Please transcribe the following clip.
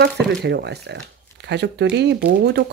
박스를 데려왔어요. 가족들이 모두.